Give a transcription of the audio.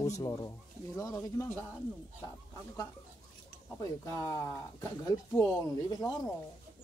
Wis loro. Wis loro cuma enggak anu, aku gak apa ya, gak galbong, wis loro.